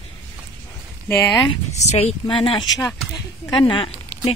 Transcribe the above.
There, straight man na siya. Kana.